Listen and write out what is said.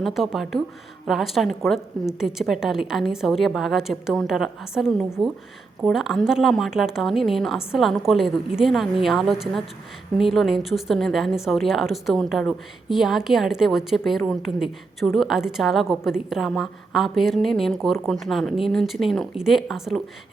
మనతో పాటు రాష్ట్రానికి కూడా తెచ్చిపెట్టాలి అని శౌర్య బాగా చెప్తూ ఉంటారు. అసలు నువ్వు కూడా అందరిలా మాట్లాడతావని నేను అస్సలు అనుకోలేదు. ఇదే నా నీ ఆలోచన నీలో నేను చూస్తున్నది అని శౌర్య అరుస్తూ ఉంటాడు. ఈ హాకీ ఆడితే వచ్చే పేరు ఉంటుంది చూడు, అది చాలా గొప్పది రామా. ఆ పేరునే నేను కోరుకుంటున్నాను నీ నుంచి. నేను ఇదే అసలు.